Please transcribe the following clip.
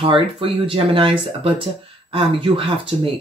Hard for you, Geminis, but you have to make